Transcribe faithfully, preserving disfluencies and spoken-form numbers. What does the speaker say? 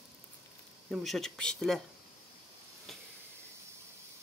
Yumuşacık piştiler.